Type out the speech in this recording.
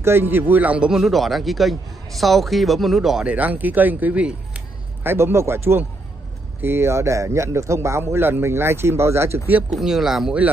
Kênh thì vui lòng bấm vào nút đỏ đăng ký kênh. Sau khi bấm vào nút đỏ để đăng ký kênh, quý vị hãy bấm vào quả chuông thì để nhận được thông báo mỗi lần mình livestream báo giá trực tiếp cũng như là mỗi lần.